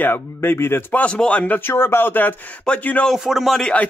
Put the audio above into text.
Yeah, maybe that's possible. I'm not sure about that. But you know, for the money, I